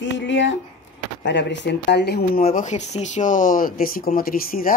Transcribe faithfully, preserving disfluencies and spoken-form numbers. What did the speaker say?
Cecilia, para presentarles un nuevo ejercicio de psicomotricidad.